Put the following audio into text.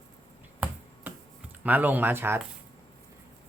ม้าลงม้าชาร์จ